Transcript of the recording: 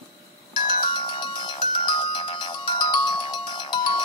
(no speech)